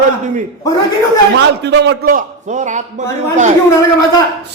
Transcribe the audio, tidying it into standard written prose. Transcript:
तुम्ही. परवानगी घेऊन आले. तुम्हाला तिथं म्हटलं सर, आतमध्ये येऊ काय? परवानगी घेऊन आला का माझा?